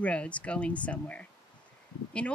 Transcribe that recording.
Roads going somewhere. In